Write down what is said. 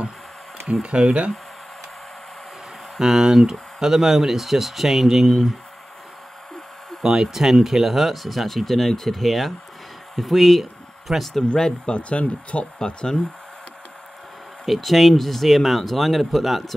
Encoder, and at the moment it's just changing by 10 kilohertz. It's actually denoted here. If we press the red button, the top button, it changes the amount. And I'm going to put that to